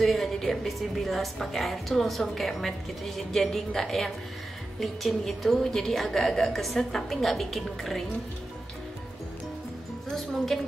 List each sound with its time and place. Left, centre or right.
0.0 s a woman's voice: centre
10.1 s a woman's voice: centre